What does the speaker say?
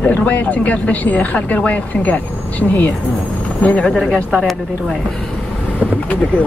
الرواية تنقال في شيء خالق رواية تنقال شنو هي؟ لين عود رقاش طاري له ذي رواية. يقول لك.